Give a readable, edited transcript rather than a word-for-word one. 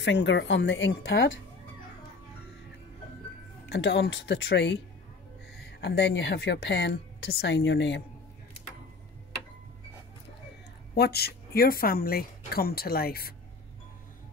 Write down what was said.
Finger on the ink pad and onto the tree, and then you have your pen to sign your name. Watch your family come to life.